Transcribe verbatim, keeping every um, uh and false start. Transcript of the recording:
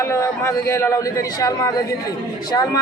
मागं घ्यायला लावली, त्यांनी शाल मागं घेतली. शाल.